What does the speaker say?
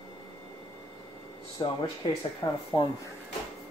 So in which case I kind of form.